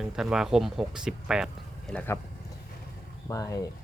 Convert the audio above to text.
1 ธันวาคม 68 นี่แหละครับ มาให้